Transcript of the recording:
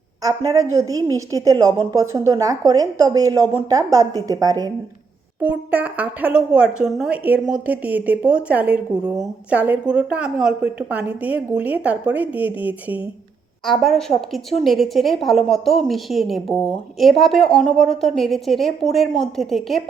আপনারা যদি মিষ্টিতে লবণ পছন্দ না করেন তবে লবণটা বাদ দিতে পারেন। পুরটা আঠালো হওয়ার জন্য এর মধ্যে দিয়ে দেব চালের গুঁড়ো। চালের গুঁড়োটা আমি অল্প একটু পানি দিয়ে গুলিয়ে তারপরে দিয়ে দিয়েছি। আবারও সব কিছু নেড়েচেড়ে ভালো মতো মিশিয়ে নেব। এভাবে অনবরত নেড়েচেড়ে পুরের মধ্যে থেকে